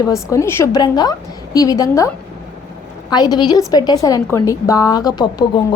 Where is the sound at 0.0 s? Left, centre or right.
Centre.